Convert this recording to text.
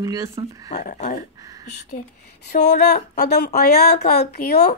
Biliyorsun? Ay, işte. Sonra adam ayağa kalkıyor.